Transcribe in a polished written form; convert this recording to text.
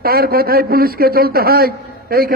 তার কথায় পুলিশকে চলতে হয়। এই।